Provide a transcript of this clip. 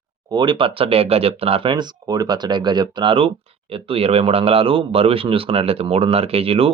కోడి పచ్చ డేగ్గా చెప్తున్నారు ఫ్రెండ్స్. కోడి పచ్చ డేగ్గా చెప్తున్నారు. ఎత్తు 23 అంగుళాలు. బరువు విషయం చూసుకున్నట్లయితే 3.5 కేజీలు.